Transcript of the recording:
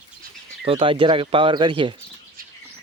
તો આજ જરાક પાવર કરીએ.